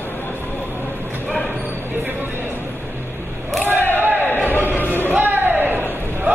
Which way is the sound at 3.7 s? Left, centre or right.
Left.